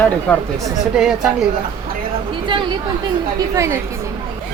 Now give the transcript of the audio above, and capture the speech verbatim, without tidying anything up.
साडी काढतोय सटे, हे चांगली का? ही चांगली, पण त्यांनी ती फायनल केली.